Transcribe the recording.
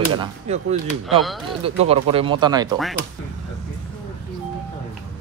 かな。いや、これ十分。あ、だからこれ持たないと。